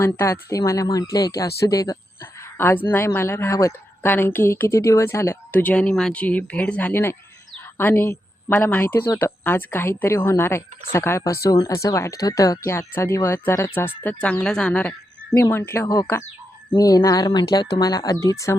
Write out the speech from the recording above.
म्हणताच ते मला म्हटले की असू दे गं, आज नाही मला राहवत, कारण की किती दिवस झालं तुझी आणि माझी भेट झाली नाही आणि मला माहितीच होतं आज काहीतरी होणार आहे. सकाळपासून असं वाटत होतं की आजचा दिवस जरा जास्त चांगला जाणार आहे. मी म्हटलं हो का, मी येणार म्हटल्यावर तुम्हाला आधीच.